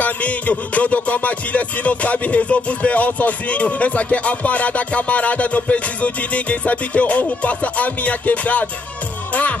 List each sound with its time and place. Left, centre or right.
0.0 s music: left